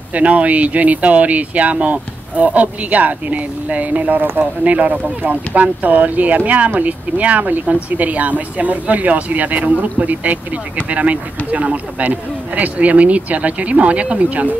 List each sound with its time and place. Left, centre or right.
0.1 s speech: right